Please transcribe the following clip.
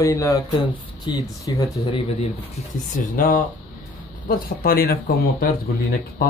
الا كنتي دزتي في هاد التجربة ديال بدلتي السجنه، تقدر تحطها لينا في commentaire، تقول لنا.